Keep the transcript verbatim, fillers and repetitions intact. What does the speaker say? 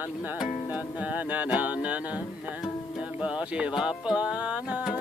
На-на-на-на-на-на-на Божьего плана.